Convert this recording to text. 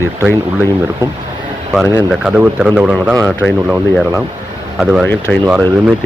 Train உள்ளேயும் இருக்கும். பாருங்கள், இந்த கதவு திறந்த உடனே தான் ட்ரெயின் உள்ளே வந்து ஏறலாம். அது வரைக்கும் ட்ரெயின் வர எதுவுமே.